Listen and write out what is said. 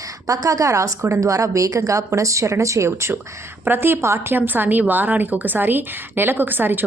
పక్కాగా రాసుకోవడం ద్వారా వేగంగా పునశ్చరణ చేయవచ్చు. ప్రతి పాఠ్యాంశాన్ని వారానికి ఒకసారి, నెలకొకసారి.